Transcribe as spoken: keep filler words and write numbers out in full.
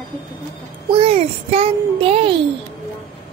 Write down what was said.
What a Sunday!